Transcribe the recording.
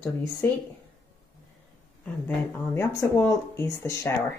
WC. And then on the opposite wall is the shower.